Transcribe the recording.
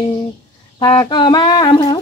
Pha ꞌcọ ꞌmá ꞌmướng